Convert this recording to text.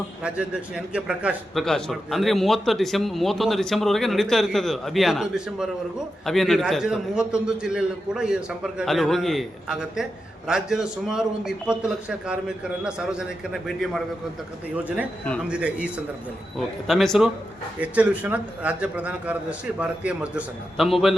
ರಾಜ್ಯಾಧ್ಯಕ್ಷ ಎನ್.ಕೆ. ಪ್ರಕಾಶ್. ಪ್ರಕಾಶ್ ಅವರು. ಅಂದರೆ 30 ಡಿಸೆಂಬರ್, 31 ಡಿಸೆಂಬರ್ವರೆಗೆ ನಡೀತಾ ಇರ್ತದೆ ಅದು ಅಭಿಯಾನ. 31 ಡಿಸೆಂಬರ್ವರೆಗೂ ಈ ಅಭಿಯಾನ ನಡೀತಾ ರಾಜ್ಯದ 31 ಜಿಲ್ಲೆಯಲ್ಲೂ ಕೂಡ ಈ ಸಂಪರ್ಕ ಅಭಿಯಾನ ಅಲ್ಲಿ ಹೋಗಿ ಆಗತ್ತೆ. ರಾಜ್ಯದ ಸುಮಾರು ಒಂದು 20 ಲಕ್ಷ ಕಾರ್ಮಿಕರನ್ನ, ಸಾರ್ವಜನಿಕರನ್ನ ಭೇಟಿ ಮಾಡಬೇಕು ಅಂತಕ್ಕಂಥ ಯೋಜನೆ ನಮ್ದಿದೆ ಈ ಸಂದರ್ಭದಲ್ಲಿ. ಓಕೆ, ತಮ್ಮ ಹೆಸರು? ಎಚ್.ಎಲ್. ವಿಶ್ವನಾಥ್, ರಾಜ್ಯ ಪ್ರಧಾನ ಕಾರ್ಯದರ್ಶಿ, ಭಾರತೀಯ ಮಜ್ದೂರ್ ಸಂಘ. ತಮ್ಮ ಮೊಬೈಲ್.